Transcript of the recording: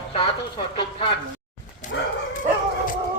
สาธุชนทุกท่าน